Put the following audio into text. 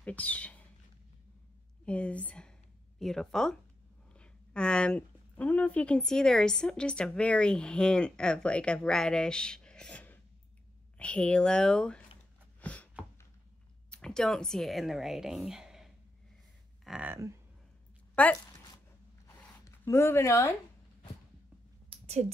which is beautiful. I don't know if you can see, there is just a very hint of like a reddish halo. Don't see it in the writing. But moving on.